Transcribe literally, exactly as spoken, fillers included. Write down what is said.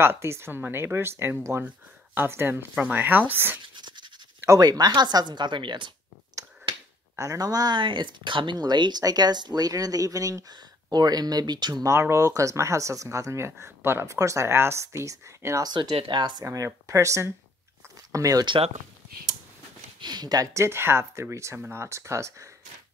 Got these from my neighbors and one of them from my house. Oh wait, my house hasn't got them yet. I don't know why. It's coming late, I guess, later in the evening. Or it may be tomorrow, because my house hasn't got them yet. But of course I asked these, and also did ask a mail person, a mail truck, that did have the retail or not, because